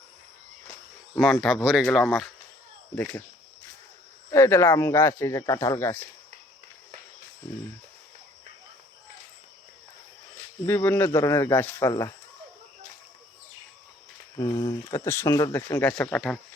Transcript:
মনটা ভরে গেল আমার দেখে। এইটা হলো আম গাছ, এই যে কাঁঠাল গাছ, বিভিন্ন ধরনের গাছপালা। কত সুন্দর দেখছেন গাছ কাঁঠাল।